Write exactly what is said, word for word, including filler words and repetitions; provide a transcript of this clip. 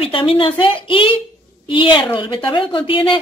Vitamina C y hierro. El betabel contiene